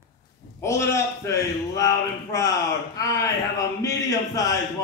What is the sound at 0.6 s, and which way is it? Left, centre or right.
A man's voice, centre.